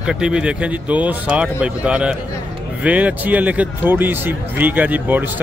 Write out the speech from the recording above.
कट्टी भी देखें जी, 260 भाई बता रहा है। वेल अच्छी है लेकिन थोड़ी सी वीक है जी बॉडी।